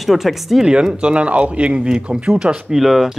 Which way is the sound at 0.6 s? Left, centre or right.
Centre.